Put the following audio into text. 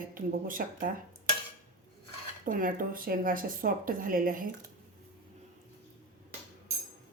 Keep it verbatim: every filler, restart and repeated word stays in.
तुम्ही बघू शकता, टोमॅटो शेंगा अशा सॉफ्ट झालेल्या आहेत.